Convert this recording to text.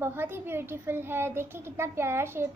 बहुत ही ब्यूटीफुल है। देखिए कितना प्यारा शेप।